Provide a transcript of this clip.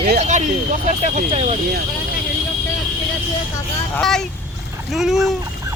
গাড়ি 10,000 টাকা খরচা এবারে। নুনু।